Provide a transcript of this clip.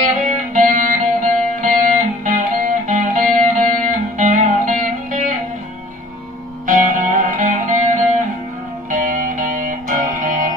(no speech)